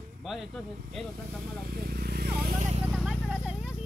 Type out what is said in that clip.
Vaya, entonces, él lo trata mal a usted. No, no me trata mal, pero ese día sí.